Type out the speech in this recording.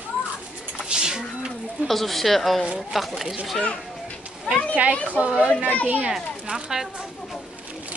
Alsof ze al 80 is of zo. Ik kijk gewoon naar dingen. Mag het?